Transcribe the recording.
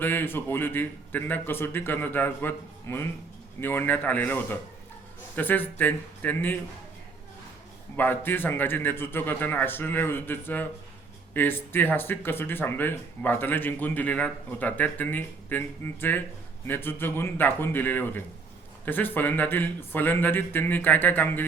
सोपवली होती. त्यांना कसोटी कर्णधारपद म्हणून निवडण्यात आलेलं होतं. तसेच त्यांनी भारतीय संघाचे नेतृत्व करताना ऑस्ट्रेलियाविरुद्धचा ऐतिहासिक कसोटी सामना भारताला जिंकून दिलेला होता. त्यात त्यांनी त्यांचे नेतृत्वगुण दाखवून दिलेले होते. तसेच फलंदाजीत त्यांनी काय काय कामगिरी.